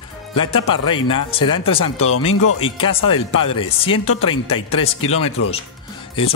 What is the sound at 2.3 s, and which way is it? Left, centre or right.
Speech, left.